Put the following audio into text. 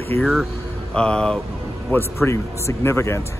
Here was pretty significant.